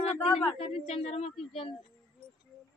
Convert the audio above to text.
नहीं करनी चंद्रमा की जल।